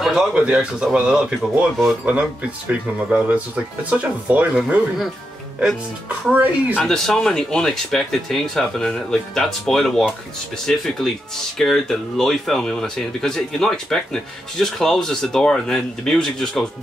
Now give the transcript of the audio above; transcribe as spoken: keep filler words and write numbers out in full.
We're talking about The Exorcist, well, a lot of people would, but when I'm speaking to them about it, it's just like, it's such a violent movie. Mm. It's mm. crazy. And there's so many unexpected things happening. Like that spider walk specifically scared the life out of me when I seen it, because it, you're not expecting it. She just closes the door and then the music just goes.